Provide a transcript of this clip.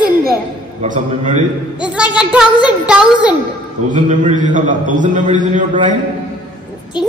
In there. Lots of memory. It's like 1,000, thousand. 1,000 memories. You have 1,000 memories in your brain? Think.